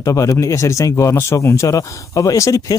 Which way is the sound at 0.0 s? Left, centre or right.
Left.